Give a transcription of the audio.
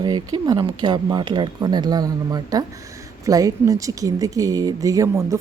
మనం క్యాబ్ మాట్లాడుకొని వెళ్ళాలన్నమాట. ఫ్లైట్ నుంచి కిందికి దిగే ముందు.